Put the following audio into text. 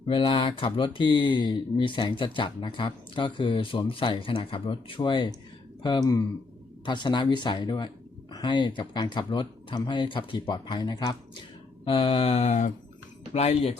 เวลาขับรถที่มีแสงจัดๆนะครับ ก็คือสวมใส่ขณะขับรถช่วยเพิ่มทัศนวิสัยด้วยให้กับการขับรถทำให้ขับขี่ปลอดภัยนะครับ รายละเอียด